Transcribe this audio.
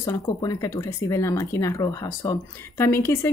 Son los cupones que tú recibes en la máquina roja. So, también quise